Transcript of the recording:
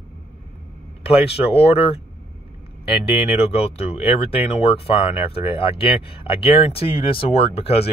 Place your order, and then it'll go through. Everything will work fine after that. I guarantee you this will work because it